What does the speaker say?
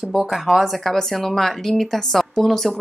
Que boca rosa acaba sendo uma limitação, por não ser um